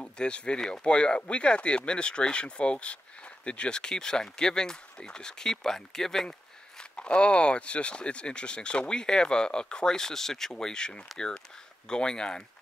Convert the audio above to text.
This video. Boy, we got the administration, folks, that just keeps on giving. They just keep on giving. Oh, it's interesting. So we have a crisis situation here going on.